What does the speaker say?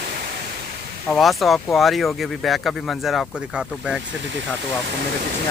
आवाज़ तो आपको आ रही होगी, अभी बैक का भी मंज़र आपको दिखाता हूँ, बैक से भी दिखाता हूँ आपको। मेरे पीछे।